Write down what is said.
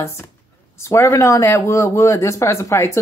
Swerving on that wood. This person probably took